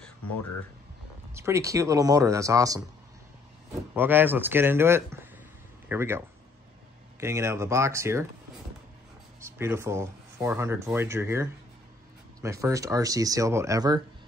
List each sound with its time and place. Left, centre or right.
1.3 s speech: centre
3.9 s speech: centre
9.4 s speech: centre